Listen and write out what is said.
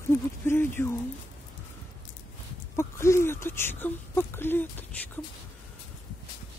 Как-нибудь перейдем. По клеточкам, по клеточкам.